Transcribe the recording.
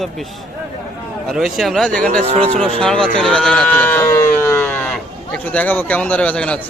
24। আর রয়েছে আমরা যেখানটায় ছোটো ছোটো ষাঁড় বাচ্চাগুলি বেচা কেনা হচ্ছে দর্শক, একটু দেখাবো কেমন দরে বেচা কেনা হচ্ছে।